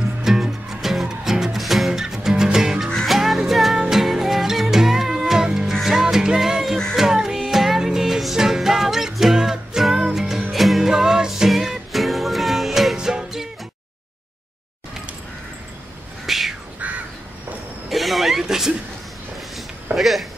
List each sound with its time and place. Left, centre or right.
0.2 s music: centre
2.9 s music: centre
16.3 s duck: centre
16.8 s crow: right
17.8 s a sound: centre
20.0 s a sound: centre